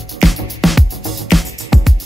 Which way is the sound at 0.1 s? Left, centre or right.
Centre.